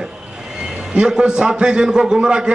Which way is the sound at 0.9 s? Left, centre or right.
Right.